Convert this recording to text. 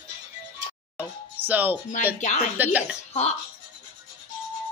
So my God, he is hot.